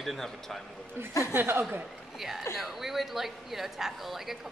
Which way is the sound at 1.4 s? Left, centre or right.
Right.